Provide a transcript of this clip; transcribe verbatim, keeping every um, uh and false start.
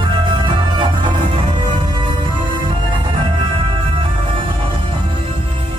(no speech)